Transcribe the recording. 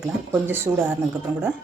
கொஞ்சம் சூடு ஆறுனதுக்கப்புறம் கூட.